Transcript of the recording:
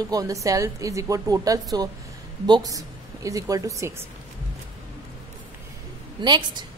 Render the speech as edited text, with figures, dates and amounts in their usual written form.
On the shelf is equal total, so books is equal to 6. Next.